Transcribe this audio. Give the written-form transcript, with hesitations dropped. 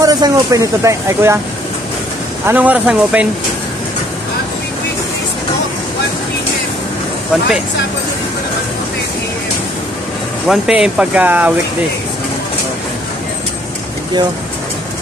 Oras ang open ito, te? Ay, kuya. Anong oras ang open? 1 p.m. 1 p.m. 1 p.m. pagka weekdays. Okay. Thank you.